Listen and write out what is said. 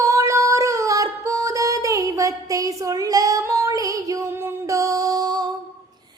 போலொரு அற்புத தெய்வத்தை சொல்ல மொழியும் உண்டோ?